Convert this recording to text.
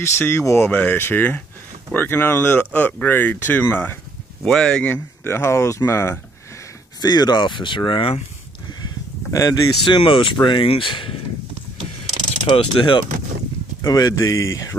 C Wabash here, working on a little upgrade to my wagon that hauls my field office around. And these SumoSprings supposed to help with the